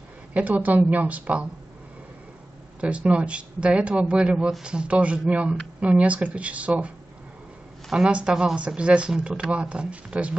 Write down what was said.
Это вот он днем спал. То есть ночь. До этого были вот тоже днем, ну, несколько часов. Она оставалась обязательно тут вата. То есть.